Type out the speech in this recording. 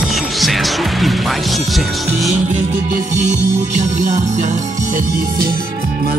Sucesso e mais sucesso. Y en vez de decir muchas gracias, él dice.